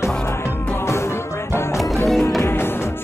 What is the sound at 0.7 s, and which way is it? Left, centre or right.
Music, left.